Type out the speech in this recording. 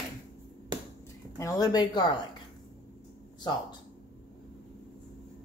And a little bit of garlic, salt.